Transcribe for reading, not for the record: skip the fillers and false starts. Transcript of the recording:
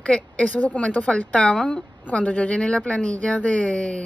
Que esos documentos faltaban cuando yo llené la planilla de